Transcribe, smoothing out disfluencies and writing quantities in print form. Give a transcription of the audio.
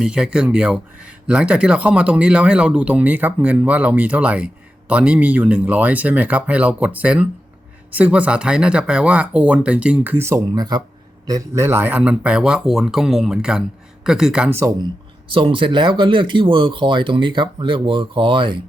มีแค่เครื่องเดียว หลังจากที่เราเข้ามาตรงนี้แล้วให้เราดูตรงนี้ครับ เงินว่าเรามีเท่าไหร่ ตอนนี้มีอยู่ 100 ใช่ไหมครับ ให้เรากด send ซึ่งภาษาไทยน่าจะแปลว่าโอน แต่จริงๆคือส่งนะครับ หลายๆอันมันแปลว่าโอนก็งงเหมือนกัน ก็คือการส่ง ส่งเสร็จแล้วก็เลือกที่ Worldcoin ตรงนี้ครับ เลือก Worldcoin